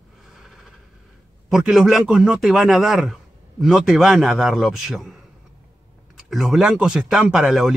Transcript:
Porque los blancos no te van a dar, no te van a dar la opción. Los blancos están para la